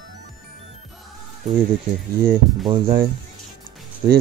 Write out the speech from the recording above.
तो ये देखिए ये बोनसाई। तो ये।